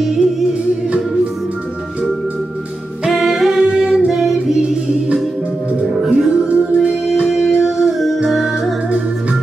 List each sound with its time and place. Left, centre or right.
0.0 s music: centre
3.1 s music: centre
6.0 s music: right
7.2 s music: centre